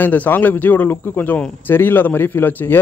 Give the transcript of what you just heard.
இந்த சாங்ல விஜயோட லுக்கு கொஞ்சம் சரியில்லாத மாதிரி ஃபீல் ஆச்சு.